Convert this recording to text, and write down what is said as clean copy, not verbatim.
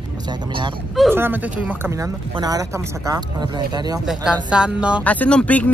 O sea, caminar. Solamente estuvimos caminando. Bueno, ahora estamos acá, en el planetario, descansando, haciendo un picnic.